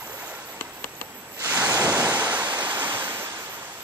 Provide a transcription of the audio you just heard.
(no speech)